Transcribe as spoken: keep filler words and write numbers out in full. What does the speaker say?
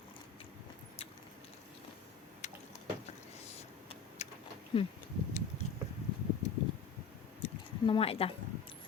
หน่อไม้จ้ะ